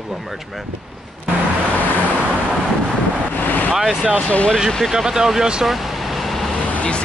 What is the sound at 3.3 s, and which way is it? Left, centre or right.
Vehicle, left.